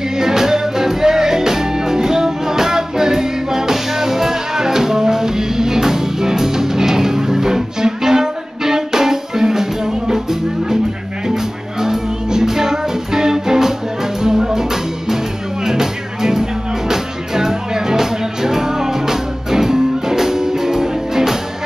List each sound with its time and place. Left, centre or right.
0.2 s music: centre
11.8 s music: centre